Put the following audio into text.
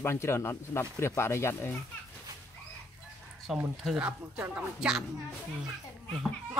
បានច្រើនអត់ស្ដាប់ព្រះបរិយ័តអី សំមិនធឿ ស្ដាប់មកច្រើនតែមិនចាំ។